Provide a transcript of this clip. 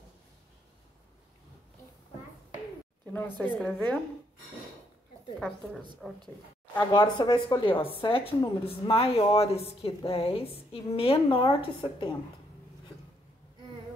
É 4. Que número você está escrevendo? 14. 14, ok. Agora você vai escolher, ó, 7 números maiores que 10 e menor que 70.